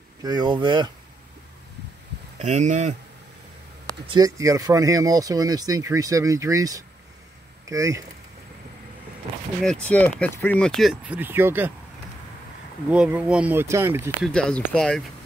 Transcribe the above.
Okay, over there. And that's it. You got a front ham also in this thing, 373s. Okay. And that's pretty much it for this Joker. We'll go over it one more time. It's a 2005.